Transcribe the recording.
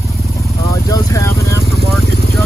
It does have an aftermarket.